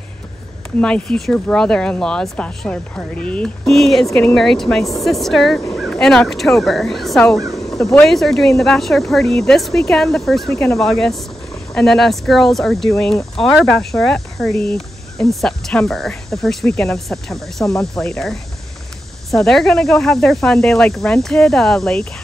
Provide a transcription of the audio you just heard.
My future brother-in-law's bachelor party. He is getting married to my sister in October. So the boys are doing the bachelor party this weekend, the first weekend of August, and then us girls are doing our bachelorette party in September, the first weekend of September, so a month later. So they're gonna go have their fun. They like rented a lake